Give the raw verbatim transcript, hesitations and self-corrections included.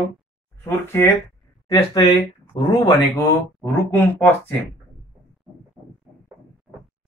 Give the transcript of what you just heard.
सुर्खेत। त्यस्तै रु भनेको रुकुम पश्चिम।